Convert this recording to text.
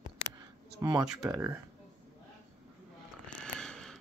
It's much better.